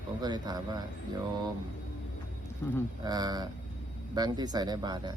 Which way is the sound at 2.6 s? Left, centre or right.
Centre.